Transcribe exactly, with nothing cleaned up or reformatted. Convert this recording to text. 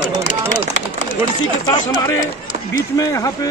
और इसी के साथ हमारे बीच में यहाँ पे।